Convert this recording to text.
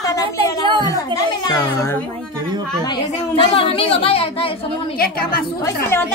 Somos amigos, vaya, somos amigos. ¿Qué es Kama Sutra?